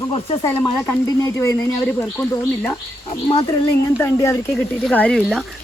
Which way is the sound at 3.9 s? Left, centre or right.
Centre.